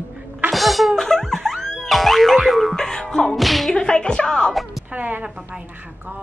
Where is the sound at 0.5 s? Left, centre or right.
Centre.